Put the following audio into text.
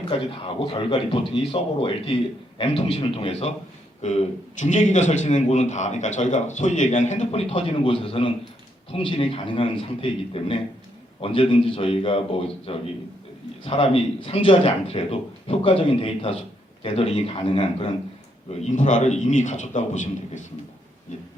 까지 다 하고 결과 reporting이 서버로 LTE-M 통신을 통해서 그 중계기가 설치된 곳은 다, 그러니까 저희가 소위 얘기한 핸드폰이 터지는 곳에서는 통신이 가능한 상태이기 때문에 언제든지 저희가 뭐 저기 사람이 상주하지 않더라도 효과적인 데이터 gathering이 가능한 그런 그 인프라를 이미 갖췄다고 보시면 되겠습니다. 예.